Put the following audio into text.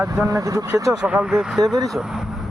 তার জন্য কিছু খেয়েছো? সকাল দিয়ে খেয়ে বেরিয়েছো?